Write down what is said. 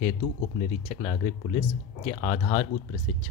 हेतु उप निरीक्षक नागरिक पुलिस के आधारभूत प्रशिक्षण।